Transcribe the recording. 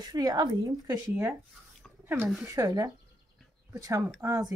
Şuraya alayım köşeye. Hemen şöyle bıçağımın ağzı.